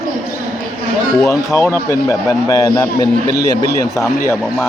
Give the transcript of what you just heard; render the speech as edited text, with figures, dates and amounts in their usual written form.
หัวของเขานะเป็นแบบแบนๆนะเป็นเหลี่ยมเป็นเหลี่ยมสามเหลี่ยมออกมา